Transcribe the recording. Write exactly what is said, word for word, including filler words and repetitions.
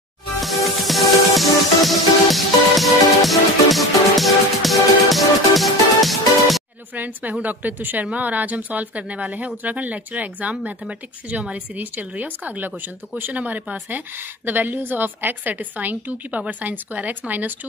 Hello friends, मैं हूं doctor Ritu Sharma और आज हम सॉल्व करने वाले हैं उत्तराखंड lecturer exam mathematics की जो हमारी सीरीज चल रही है उसका अगला क्वेश्चन। तो क्वेश्चन हमारे पास है the values of x satisfying two की power sine square x minus two।